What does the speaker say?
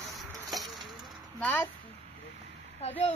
مست. بیا.